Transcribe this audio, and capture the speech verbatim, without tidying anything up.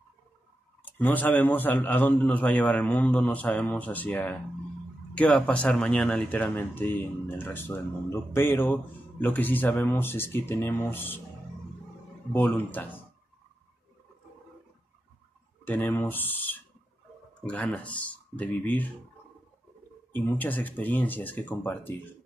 No sabemos a, a dónde nos va a llevar el mundo, no sabemos hacia qué va a pasar mañana literalmente en el resto del mundo, pero lo que sí sabemos es que tenemos voluntad, tenemos ganas de vivir y muchas experiencias que compartir.